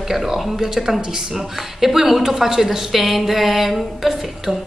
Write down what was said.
Che adoro, mi piace tantissimo. E poi è molto facile da stendere, perfetto.